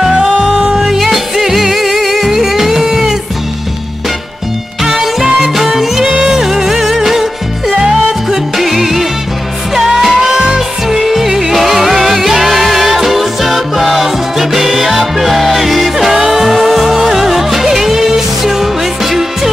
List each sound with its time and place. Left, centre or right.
0.4 s music: right
0.7 s music: centre
4.8 s music: centre
16.1 s music: centre